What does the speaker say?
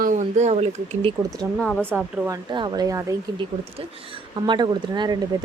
வந்து அவளுக்கு கிண்டி கொடுத்துட்டோம்னா அவள் சாப்பிட்ருவான்ட்டு அவளை அதையும் கிண்டி கொடுத்துட்டு அம்மாட்ட கொடுத்துட்டேன்னா ரெண்டு பேர்த்துக்கும்.